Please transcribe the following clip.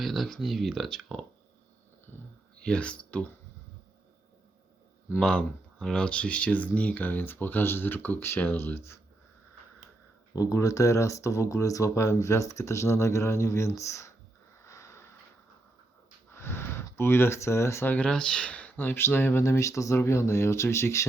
Jednak nie widać. O, jest tu. Mam, ale oczywiście znika, więc pokażę tylko księżyc. W ogóle teraz to w ogóle złapałem gwiazdkę też na nagraniu, więc pójdę w CS-a grać. No i przynajmniej będę mieć to zrobione. I oczywiście księżyc.